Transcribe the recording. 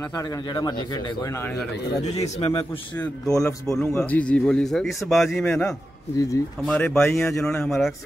साढ़े कन्नै जेह्ड़ा मर्जी खेढे, कोई ना नहीं साढ़े। राजू जी, इसमें मैं कुछ दो लफ्ज बोलूंगा। जी जी, बोलिए सर। इस बाजी में ना, जी जी। हमारे भाई हैं जिन्होंने हमारा।